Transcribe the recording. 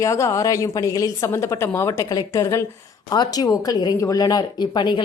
ஆராயும் பணிகளில் சம்பந்தப்பட்ட மாவட்ட கலெக்டர்கள், RTOக்கள் இறங்கியுள்ளனர். இப்பணிகள்.